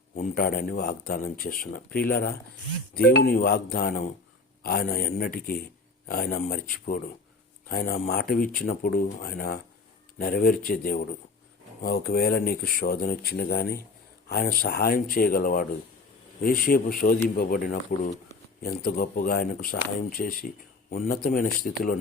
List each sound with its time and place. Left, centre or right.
0.2 s speech: left